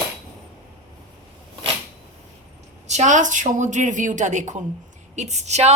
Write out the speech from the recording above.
Just সমুদ্রের ভিউটা দেখুন, ইটস.